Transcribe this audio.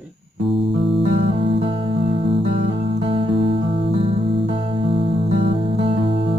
(no speech)